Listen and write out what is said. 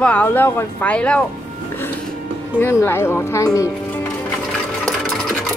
บ่เอาแล้ว ข้อยไปแล้ว เงินไหลออกทางนี้